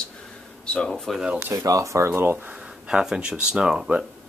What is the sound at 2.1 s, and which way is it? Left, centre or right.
Speech, right.